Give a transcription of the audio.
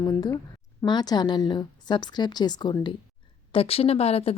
ముందు మా ఛానల్ను సబ్స్క్రైబ్ చేసుకోండి. దక్షిణ భారత.